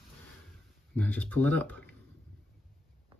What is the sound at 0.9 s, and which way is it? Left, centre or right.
Speech, centre.